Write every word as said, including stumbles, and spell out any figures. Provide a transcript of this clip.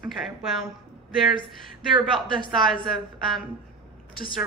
Okay, well, there's, they're about the size of um, just a